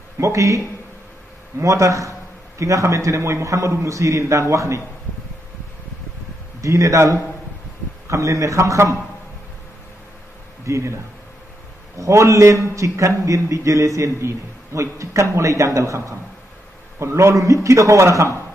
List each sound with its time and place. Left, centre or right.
0.2 s a man's voice: right
1.6 s a man's voice: right
6.6 s a man's voice: right
10.6 s speech: right
12.0 s a man's voice: right